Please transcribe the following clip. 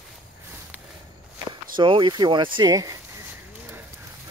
So if you want to see.